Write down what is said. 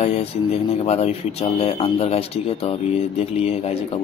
ये सीन देखने के बाद अभी फिर चल रहे अंदर गाइस, ठीक है। तो अभी ये देख लिए गाइस।